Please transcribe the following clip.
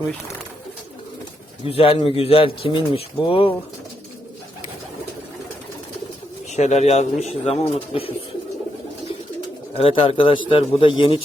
Güzel mi güzel, kiminmiş bu? Bir şeyler yazmışız ama unutmuşuz. Evet arkadaşlar, bu da yeni.